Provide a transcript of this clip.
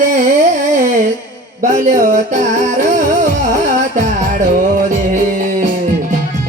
બલ્યો તારો દાડો રે.